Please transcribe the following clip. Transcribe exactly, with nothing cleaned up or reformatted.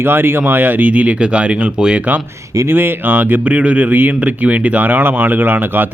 വൈകാരികമായ രീതിയിലേക്ക് കാര്യങ്ങൾ പോയേക്കാം. എനിവേ, ഗബ്രിയുടെ ഒരു റീ എൻട്രിക്ക് വേണ്ടി ധാരാളം ആളുകളാണ് കാത്തി.